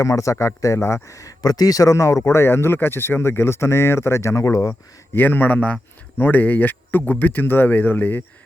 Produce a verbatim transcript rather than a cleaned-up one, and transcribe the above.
ಮಾಡ್ಸೋಕ್ಕಾಗ್ತಾಯಿಲ್ಲ. ಪ್ರತಿ ಸಲನೂ ಅವ್ರು ಕೂಡ ಎಂಜಲು ಕಾಸು ಇಸ್ಕೊಂಡು ಗೆಲ್ಲಿಸ್ತಾನೇ ಇರ್ತಾರೆ ಜನಗಳು. ಏನು ಮಾಡೋಣ ನೋಡಿ, ಎಷ್ಟು ಗುಬ್ಬಿ ತಿಂದಿದ್ದಾವೆ ಇದರಲ್ಲಿ.